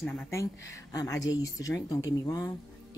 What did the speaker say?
Not my thing. I did used to drink, don't get me wrong.